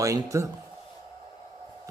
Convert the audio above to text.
Point.